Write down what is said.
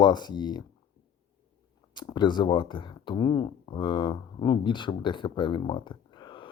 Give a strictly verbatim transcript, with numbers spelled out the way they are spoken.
Клас її призивати. Тому е, ну, більше буде Х П він мати.